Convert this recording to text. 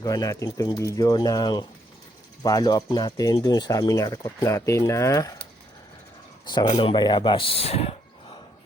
Gawa natin itong video ng follow up natin dun sa minarkot natin na sanga ng bayabas.